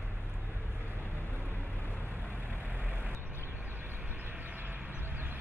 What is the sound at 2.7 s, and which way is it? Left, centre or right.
Vehicle, right.